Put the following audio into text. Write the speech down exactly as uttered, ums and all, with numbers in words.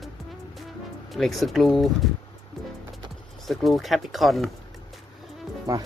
เหล็กสกรู สกรูแคปิคอน มา